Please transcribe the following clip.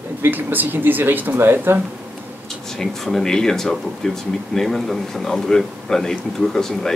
Entwickelt man sich in diese Richtung weiter? Es hängt von den Aliens ab, ob die uns mitnehmen, dann sind andere Planeten durchaus in